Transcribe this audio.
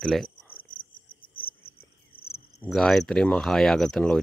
Gayathri മഹായാഗത്തിനുള്ള.